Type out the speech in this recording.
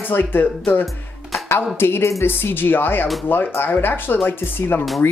Like the outdated CGI, I would actually like to see them